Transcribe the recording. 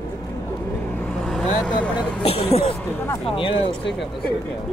मैं तो अपने सीनियर है, उससे क्या, उससे क्या।